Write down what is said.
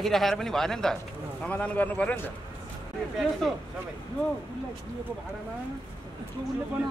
राखेर पनि भएन नि त, समाधान गर्नु पर्यो नि त। सबै यो उसलाई दिएको भाडामा।